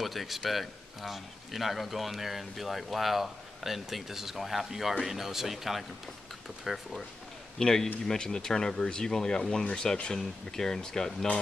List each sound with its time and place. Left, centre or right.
0.0 s a man's voice: centre
7.5 s speech: centre